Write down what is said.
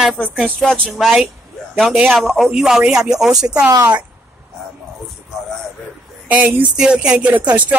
For construction, right? Yeah. Don't they have you already have your OSHA card? I have my OSHA card. I have everything. And you still can't get a construction.